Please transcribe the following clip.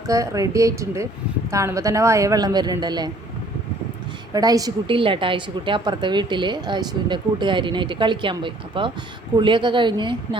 Ready ആയിട്ടുണ്ട്. കാണുമ്പോൾ തന്നെ വായ വെള്ളം വരുന്നുണ്ടല്ലേ. ഇവിടെ ഐശുക്കുട്ടി ഇല്ല കേട്ടോ. ഐശുക്കുട്ടി അപ്പുറത്തെ വീട്ടിൽ ഐശുവിന്റെ കൂട്ടുകാരിനായിട്ട് കളിക്കാൻ പോയി. അപ്പോൾ കുളിയൊക്കെ കഴിഞ്ഞ്.